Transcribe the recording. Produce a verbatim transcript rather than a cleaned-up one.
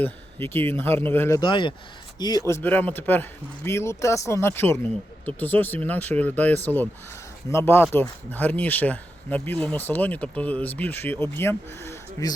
Який він гарно виглядає. І ось беремо тепер білу Теслу на чорному. Тобто зовсім інакше виглядає салон. Набагато гарніше на білому салоні, тобто збільшує об'єм.